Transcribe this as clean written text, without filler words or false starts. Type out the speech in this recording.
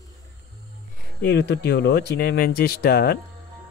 এর উত্তরটি হলো চীনের ম্যানচেস্টার।